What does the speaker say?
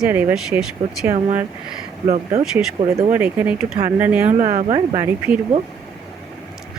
আর এবার শেষ করছি, আমার ব্লগটাও শেষ করে দেবো। আর এখানে একটু ঠান্ডা নেওয়া হলো, আবার বাড়ি ফিরবো।